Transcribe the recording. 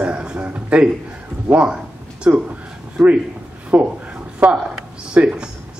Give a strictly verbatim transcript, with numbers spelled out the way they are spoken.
Seven, eight, one, two, three, four, five, six,